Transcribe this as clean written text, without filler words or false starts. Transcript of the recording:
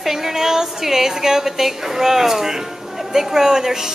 Fingernails 2 days ago, but they grow. They grow and they're.